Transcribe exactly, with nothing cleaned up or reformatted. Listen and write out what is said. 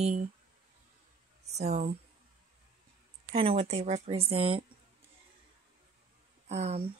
So kind of what they represent. Um,